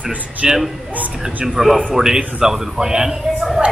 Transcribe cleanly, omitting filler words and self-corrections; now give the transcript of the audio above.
Finished the gym. Skipped the gym for about 4 days because I was in Hoi An.